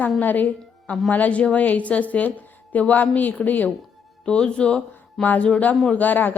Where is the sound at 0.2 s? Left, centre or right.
Left.